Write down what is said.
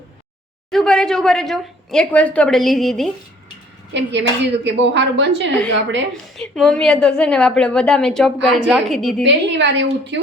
ઉભા રહેજો, ઉભા રહેજો. એક વસ્તુ આપણે લીધી હતી. કેમ કે મેં કીધું કે બહુ સારું બનશે ને તો આપણે. મમ્મીએ તો છે ને આપણે બદામે ચોપ કરીને રાખી દીધી. પહેલી વાર એવું થયું.